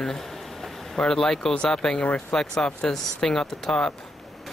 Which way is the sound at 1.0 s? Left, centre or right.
Centre.